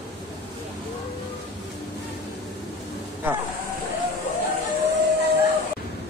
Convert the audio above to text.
Ya.